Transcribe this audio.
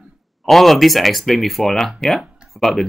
All of this I explained before lah, yeah, about the